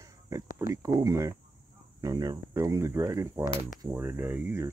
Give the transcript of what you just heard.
That's pretty cool, man. I've never filmed a dragonfly before today either.